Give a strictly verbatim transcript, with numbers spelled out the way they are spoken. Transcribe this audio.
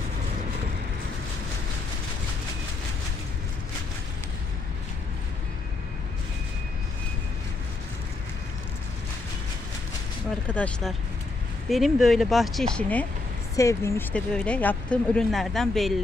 Arkadaşlar, benim böyle bahçe işini sevdiğim, işte böyle yaptığım ürünlerden belli.